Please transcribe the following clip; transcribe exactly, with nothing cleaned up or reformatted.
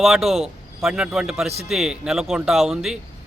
అలవాటు పడినటువంటి పరిస్థితి నెలకొంటా ఉంది.